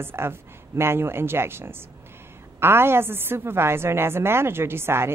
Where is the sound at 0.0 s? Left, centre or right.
Right.